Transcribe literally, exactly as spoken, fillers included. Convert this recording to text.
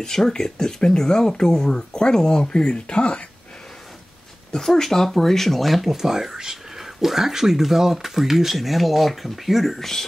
Circuit that's been developed over quite a long period of time. The first operational amplifiers were actually developed for use in analog computers.